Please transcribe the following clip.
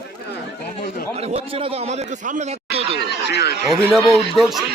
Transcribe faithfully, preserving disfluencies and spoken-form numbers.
আরে হচ্ছে না তো, আমাদেরকে সামনে থাকতে হতো। অভিনব উদ্যোগ।